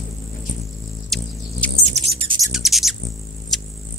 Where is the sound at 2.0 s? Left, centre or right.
Right.